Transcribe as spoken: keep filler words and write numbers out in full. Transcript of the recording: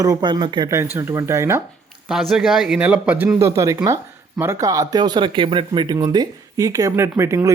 రూపాయలను కేటాయించినటువంటి ఆయన తాజాగా ఈ నెల పద్దెనిమిదో తారీఖున మరొక అత్యవసర కేబినెట్ మీటింగ్ ఉంది. ఈ కేబినెట్ మీటింగ్లో.